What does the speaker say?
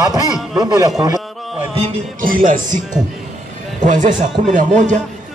Wapi? Mimi nakuuliza, wadhini kila siku kuanzia saa 11.